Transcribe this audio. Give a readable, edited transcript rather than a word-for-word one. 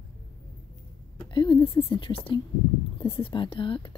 Oh, and this is interesting. This is by Duck.